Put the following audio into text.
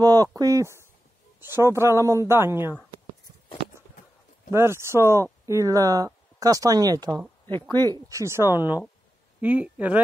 Qui sopra la montagna verso il castagneto e qui ci sono i